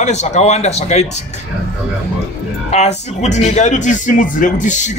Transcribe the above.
Pane zvakawanda zvakaitika, asi kuti nyika yedu tiisimudzire kuti isvike.